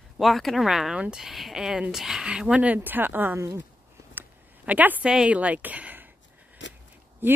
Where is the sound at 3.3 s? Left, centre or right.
Right.